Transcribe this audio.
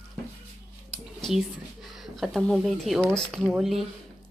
चीज़ ख़त्म हो गई थी, ओस्ट वो ली।